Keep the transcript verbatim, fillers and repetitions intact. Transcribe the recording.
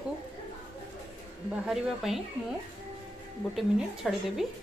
ବାହାରିବା ପାଇଁ ମୁଁ ଗୋଟେ ମିନିଟ୍ ଛାଡ଼ିଦେବି।